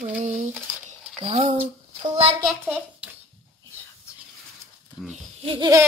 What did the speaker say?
We go. Pullar getir.